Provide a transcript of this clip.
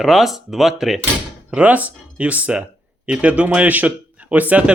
Раз, два, три. Раз і все. І ти думаєш, що ось це.